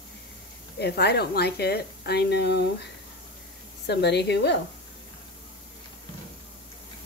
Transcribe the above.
If I don't like it, I know somebody who will.